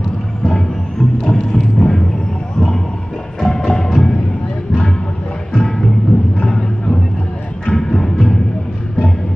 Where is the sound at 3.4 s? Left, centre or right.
Centre.